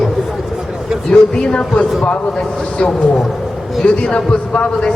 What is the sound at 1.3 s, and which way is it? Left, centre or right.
Speech, left.